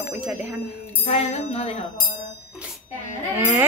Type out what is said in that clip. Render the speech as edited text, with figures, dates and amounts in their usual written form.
ପଇସା ଦେଖାନା। ନ ଦେଖାଅ।